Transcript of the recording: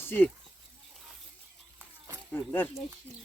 धर.